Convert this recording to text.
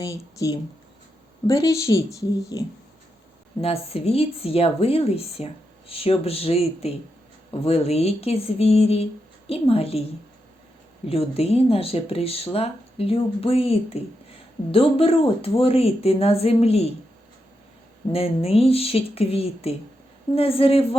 Дім. Бережіть її. На світ з'явилися, щоб жити, великі звірі і малі. Людина же прийшла любити, добро творити на землі. Не нищить квіти, не зриває.